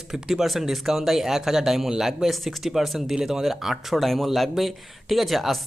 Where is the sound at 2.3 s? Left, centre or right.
Centre.